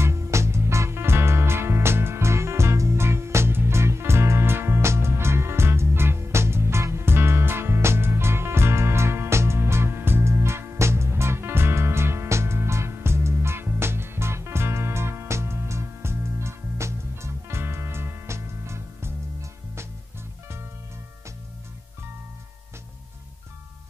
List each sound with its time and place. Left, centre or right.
0.0 s music: right